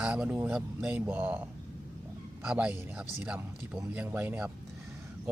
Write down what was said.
ามาดูนะครับในบ่อ ผ้าใบนะครับ สีดำที่ผมเลี้ยงไว้นะครับ